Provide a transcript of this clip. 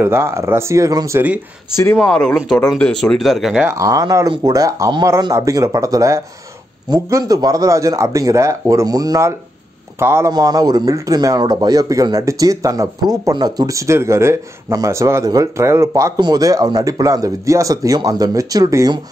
தான் ரசிகர்களும் சரி சினிமா ஆர்வர்களும் தொடர்ந்து சொல்லிட்டு தான் இருக்காங்க. ஆனாலும் கூட அமரன் அப்படிங்கிற படத்தில் முகுந்த் வரதராஜன் அப்படிங்கிற ஒரு முன்னாள் காலமான ஒரு மிலிட்ரி மேனோட பயோபிக்கல் நடித்து தன்னை ப்ரூவ் பண்ண துடிச்சிட்டே இருக்காரு நம்ம சிவகார்த்திகேயன். ட்ரைலர் பார்க்கும்போதே அவர் நடிப்பில் அந்த வித்தியாசத்தையும் அந்த மெச்சூரிட்டியையும்